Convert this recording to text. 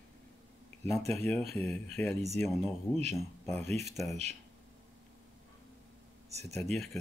L'intérieur est réalisé en or rouge par rivetage, c'est-à-dire que